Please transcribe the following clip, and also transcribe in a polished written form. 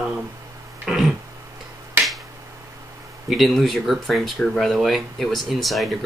You didn't lose your grip frame screw, by the way. It was inside your